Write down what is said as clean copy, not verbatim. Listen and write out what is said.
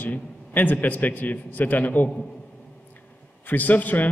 And the perspectives that are now open. Free software.